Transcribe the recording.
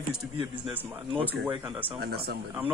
Is to be a businessman, not to work under someone. Under somebody. I'm not.